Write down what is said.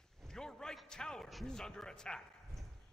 Your right tower is under attack.